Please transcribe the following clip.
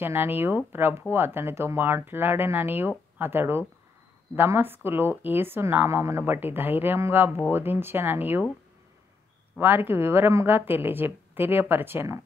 ప్రభువు అతనితో మాట్లాడెననియు, అతడు దమస్కులో యేసు నామమును బట్టి ధైర్యంగా బోధించెననియు వారికి వివరముగా తెలియపరచెను.